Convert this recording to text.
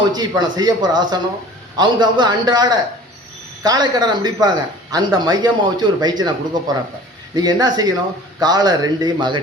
வச்சு இப்போ நான் செய்ய போகிற ஆசனம் அவங்க அவங்க அன்றாட காலை கடனை முடிப்பாங்க. அந்த மையமாக வச்சு ஒரு பயிற்சி நான் கொடுக்க போகிறேன். இப்போ நீங்கள் என்ன செய்யணும்? காலை ரெண்டையும்.